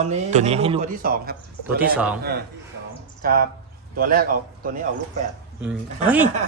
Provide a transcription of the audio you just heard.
ตัวนี้ให้ลูก ตัวที่สองครับ ตัวที่สอง ครับ ตัวแรกออกตัวนี้ออกลูกแฝด อืมเฮ้ย